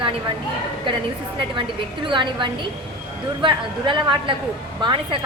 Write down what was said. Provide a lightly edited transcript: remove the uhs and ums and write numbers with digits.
కానివ్వండి, ఇక్కడ నివసిస్తున్నటువంటి వ్యక్తులు కానివ్వండి, దురలవాట్లకు బానిస.